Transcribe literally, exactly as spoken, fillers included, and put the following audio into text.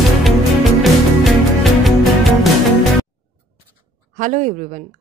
Hello everyone.